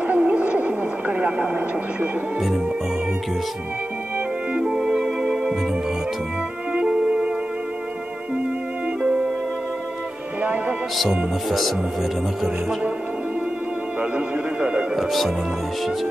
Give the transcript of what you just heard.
Sen niye sürekli yazık karıyı aklamaya çalışıyorsun? Benim ahu gözlüm, benim hatunum. Günaydın. Son nefesimi verene kadar Verdiğiniz görevle alakalı. hep seninle yaşayacağım.